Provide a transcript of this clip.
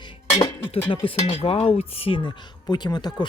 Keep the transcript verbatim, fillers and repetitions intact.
І, і тут написано "Вау, ціни". Потім отакож.